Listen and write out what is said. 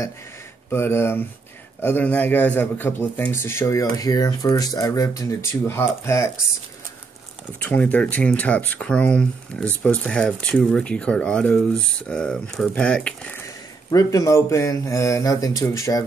But other than that, guys, I have a couple of things to show y'all here. First, I ripped into two hot packs of 2013 Topps Chrome. They're supposed to have two rookie card autos per pack. Ripped them open, nothing too extravagant.